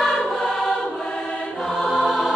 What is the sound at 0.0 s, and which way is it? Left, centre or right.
Choir, centre.